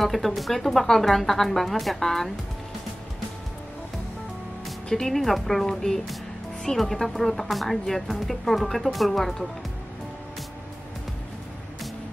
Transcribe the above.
Kalau kita buka itu bakal berantakan banget ya kan. Jadi ini nggak perlu di seal, kita perlu tekan aja, nanti produknya tuh keluar tuh.